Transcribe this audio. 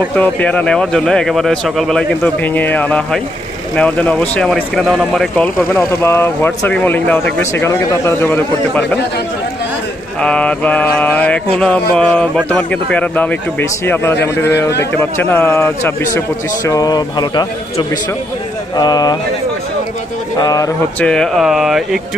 তো পেয়ারা নেওয়ার জন্য একেবারে সকালবেলায় কিন্তু ভেঙে আনা হয়। নেওয়ার জন্য অবশ্যই আমার স্ক্রিনে দেওয়া নাম্বারে কল করবেন অথবা WhatsApp imo link দেওয়া থাকবে, সেখানেও কিন্তু আপনারা যোগাযোগ করতে পারবেন। আর এখন বর্তমান কিন্তু পেয়ারার দাম একটু বেশি, আপনারা যেমনটি দেখতে পাচ্ছেন 2600, 2500, ভালোটা 2400। আর হচ্ছে একটু।